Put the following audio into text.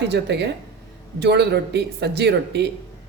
ಜೊತೆಗೆ ಜೋಳದ ರೊಟ್ಟಿ, ಸಜ್ಜಿ ರೊಟ್ಟಿ.